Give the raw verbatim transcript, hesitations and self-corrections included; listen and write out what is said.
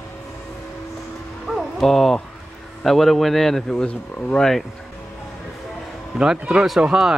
Oh, that would have went in if it was right. You don't have to throw it so high.